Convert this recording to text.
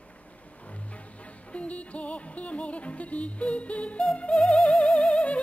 Di l'amor che ti.